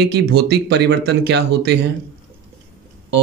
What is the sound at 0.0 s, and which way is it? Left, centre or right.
Speech, right.